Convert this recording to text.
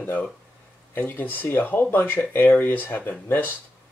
Note, and you can see a whole bunch of areas have been missed.